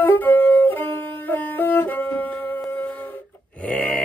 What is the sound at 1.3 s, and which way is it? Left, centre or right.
Music, left.